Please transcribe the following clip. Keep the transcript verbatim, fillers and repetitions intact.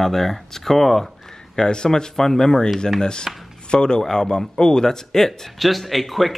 There. It's cool. Guys, so much fun memories in this photo album. Oh, that's it. Just a quick